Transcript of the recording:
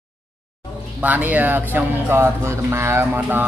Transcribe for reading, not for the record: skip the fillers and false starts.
បាទនេះខ្ញុំក៏ធ្វើដំណើរមកដល់។